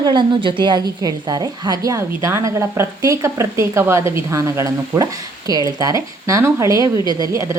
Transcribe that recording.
ಗಳನ್ನು ಜೊತೆಯಾಗಿ ಕೇಳ್ತಾರೆ, ಹಾಗೆ ಆ ವಿಧಾನಗಳ ಪ್ರತ್ಯೇಕ ಪ್ರತ್ಯೇಕವಾದ ವಿಧಾನಗಳನ್ನು ಕೂಡ ಕೇಳ್ತಾರೆ. ನಾನು ಹಳೆಯ ವಿಡಿಯೋದಲ್ಲಿ ಅದರ